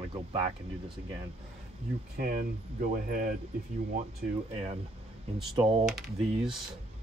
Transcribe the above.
To go back and do this again. You can go ahead if you want to and install these.